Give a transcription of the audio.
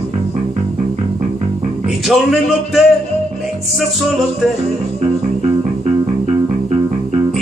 E giorno e notte pensa solo a te.